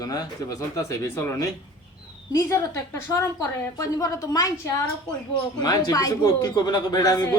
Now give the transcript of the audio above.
না, যে চলতাছে বে চলো নি। নিজেরও তো একটা শরম করে, কদিন পরে তো মাইনছে আর কইবো। মানছে কিছু কি কবে না কবে এটা আমি।